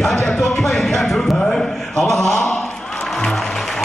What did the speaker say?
大家多看一看图腾，好不好？